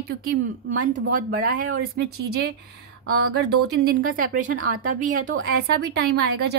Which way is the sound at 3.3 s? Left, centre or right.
Right.